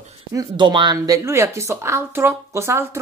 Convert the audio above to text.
Domande. Lui ha chiesto altro, cos'altro?